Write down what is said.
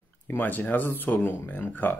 Imaginează-ți o lume în care